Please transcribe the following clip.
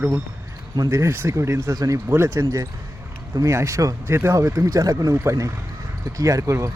প্রভু মন্দিরের security in charge উনি বলেছেন যে তুমি আইসো, যেতে হবে, তুমি ছাড়া কোনো উপায় নেই। তো কী আর করবো।